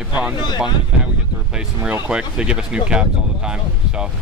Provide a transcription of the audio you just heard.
Problems with the bunkers now, we get to replace them real quick. They give us new caps all the time, so.